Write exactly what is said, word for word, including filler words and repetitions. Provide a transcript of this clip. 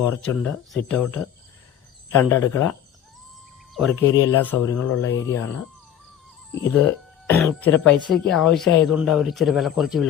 പോർച്ചുണ്ട്, sit out, രണ്ടടുക്കള, work area, എല്ലാ സൗകര്യങ്ങളുള്ള area ആണ് ഇത്. ഇച്ചിരി പൈസയ്ക്ക് ആവശ്യമായതുകൊണ്ട് അവർ ഇച്ചിരി വില കുറച്ച്.